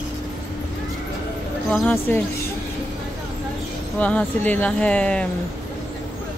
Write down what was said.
वहाँ से लेना है।